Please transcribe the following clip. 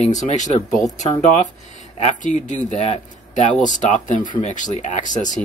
So make sure they're both turned off. After you do that, that will stop them from actually accessing.